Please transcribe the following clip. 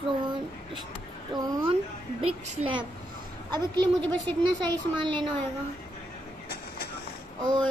Stone brick slab. अब इसके लिए मुझे बस इतना सा ही सामान लेना होगा। और।